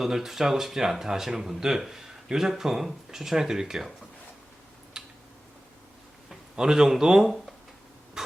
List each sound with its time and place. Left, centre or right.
0.0 s speech: centre
4.9 s a sound: centre
6.6 s speech: centre